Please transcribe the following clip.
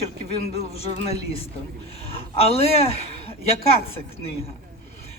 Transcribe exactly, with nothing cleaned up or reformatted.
Він був журналістом. Але яка це книга?